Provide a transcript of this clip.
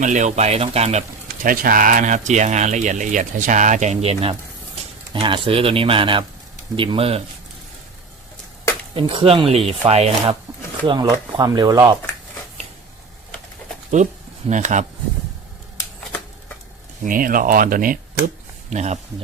มันเร็วไปต้องการแบบช้าๆนะครับ เจียงานละเอียดละเอียดช้าๆใจเย็นๆนะครับ หาซื้อตัวนี้มานะครับ dimmer เป็นเครื่องหรี่ไฟนะครับ เครื่องลดความเร็วรอบ ปุ๊บนะครับ อย่างนี้เรา on ตัวนี้ปุ๊บนะครับ